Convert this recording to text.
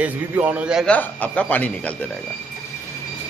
SBP on हो जाएगा, आपका पानी निकलते रहेगा।